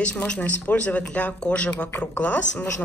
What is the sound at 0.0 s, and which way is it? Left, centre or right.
Speech, centre.